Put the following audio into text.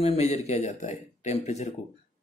में मेजर किया जाता है टेम्परेचर को।